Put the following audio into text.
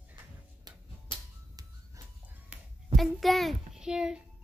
And then here.